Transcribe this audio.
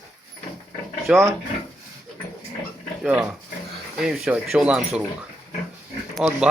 Все? Все. І все, пішов ланцюг. От.